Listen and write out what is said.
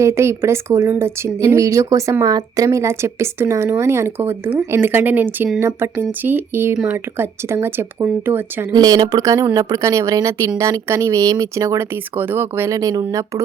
అయితే ఇప్పుడే స్కూల్ నుండి వచ్చింది. నేను వీడియో కోసం మాత్రమే ఇలా చెప్పిస్తున్నాను అని అనుకోవద్దు, ఎందుకంటే నేను చిన్నప్పటి నుంచి ఈ మాటలు ఖచ్చితంగా చెప్పుకుంటూ వచ్చాను. లేనప్పుడు కానీ ఉన్నప్పుడు కానీ ఎవరైనా తినడానికి కానీ ఇవేమి ఇచ్చినా కూడా తీసుకోదు. ఒకవేళ నేను ఉన్నప్పుడు.